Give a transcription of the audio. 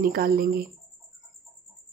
निकाल लेंगे।